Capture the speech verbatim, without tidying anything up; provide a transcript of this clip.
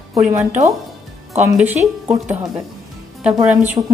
পরিমাণটাও কম বেশি করতে হবে। তারপর আমি শুকনো।